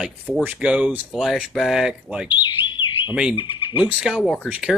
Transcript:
Force Ghost, flashback. Like, I mean, Luke Skywalker's character.